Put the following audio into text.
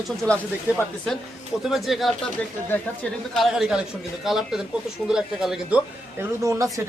চলে আসে, দেখতে পাচ্ছেন। প্রথমে যে কালারটা দেখাচ্ছি এটা কিন্তু কারাগারি কালেকশন, কিন্তু কালারটা দেখেন কত সুন্দর একটা কালার, কিন্তু এগুলো কিন্তু ওনার।